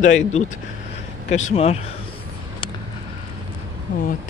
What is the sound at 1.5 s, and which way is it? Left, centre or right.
Speech, left.